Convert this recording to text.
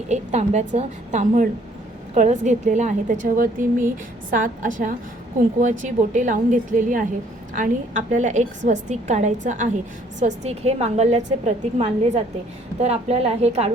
एक तांब्याचं ताम्हण कळस घेतलेला आहे. त्याच्यावरती मी 7 अशा कुंकवाची बोटे लावून घेतलेली आहे आणि आपल्याला एक स्वस्तिक काढायचं आहे. स्वस्तिक हे मांगल्याचे प्रतीक मानले जाते. तर आपल्याला हे काढून.